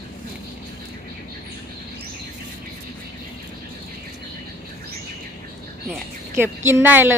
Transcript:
เนี่ยเก็บกินได้เล